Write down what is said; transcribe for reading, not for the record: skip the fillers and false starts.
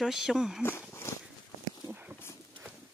Cho xong.